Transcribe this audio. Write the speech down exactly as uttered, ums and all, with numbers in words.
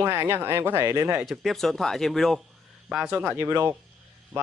Hàng nhá, em có thể liên hệ trực tiếp số điện thoại trên video, ba số điện thoại trên video.